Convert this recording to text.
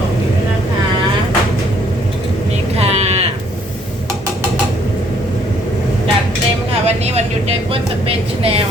นะคะ นี่ค่ะ จัดเต็มค่ะ วันนี้วันหยุดใจเปิ้ลสเปนชแนล